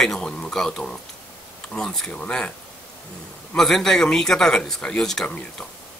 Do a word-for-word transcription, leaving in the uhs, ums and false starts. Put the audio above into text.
の方に向かうと思う、思うんですけどもね。うん、まあ全体が右肩上がりですから、よじかん見ると。